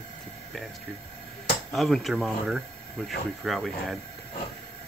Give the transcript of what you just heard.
You bastard. Oven thermometer, which we forgot we had.